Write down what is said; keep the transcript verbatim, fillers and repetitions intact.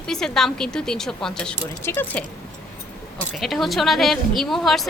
পিসের দাম কিন্তু তিনশো পঞ্চাশ করে, ঠিক আছে? ওকে, এটা হচ্ছে ওনাদের ইমো হোয়াটসঅ্যাপ।